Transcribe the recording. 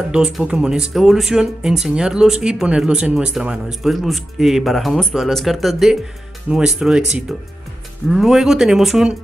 Dos Pokémones evolución, enseñarlos y ponerlos en nuestra mano. Después barajamos todas las cartas de nuestro deckcito. Luego tenemos un